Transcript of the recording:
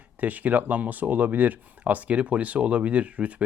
Teşkilatlanması olabilir, askeri polisi olabilir, rütbe.